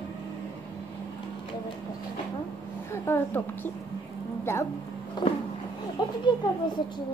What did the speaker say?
Топки. Да. Ето ги какви са.